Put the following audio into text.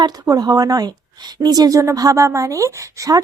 স্বার্থপর হওয়া নয়। নিজের জন্য ভাবা মানে।